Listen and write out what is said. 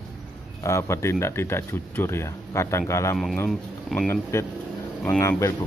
Bertindak tidak jujur ya, kadangkala mengentit, mengambil.